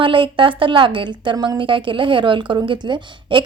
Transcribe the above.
मला एक तास तर लागेल. तर मग मी काय केलं, हेअर ऑइल करून घेतले. एक.